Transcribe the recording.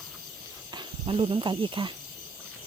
มาลุ้นน้ำกันอีกค่ะ